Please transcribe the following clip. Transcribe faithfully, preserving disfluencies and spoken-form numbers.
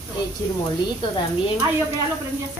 El chirmolito también. Ay, yo que ya lo prendí.